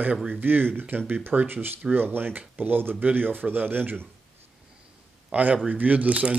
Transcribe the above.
I have reviewed can be purchased through a link below the video for that engine. I have reviewed this engine.